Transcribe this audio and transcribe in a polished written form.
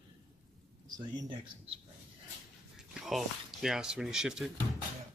It's the indexing spring. Oh, yeah, so when you shift it? Yeah.